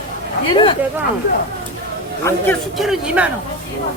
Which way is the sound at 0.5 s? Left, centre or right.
Centre.